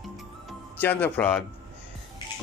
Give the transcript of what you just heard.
चंद अफराद।